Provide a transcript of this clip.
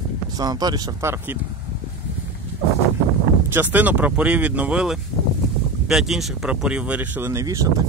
Санаторій Шахтар, вхід. Частину прапорів відновили, 5 інших прапорів вирішили не вішати.